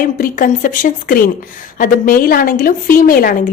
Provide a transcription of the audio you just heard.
Pre conception screening. അത് mail ആണെങ്കിലും female ആണെങ്കിലും.